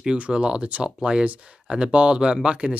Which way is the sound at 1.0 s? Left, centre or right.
Right.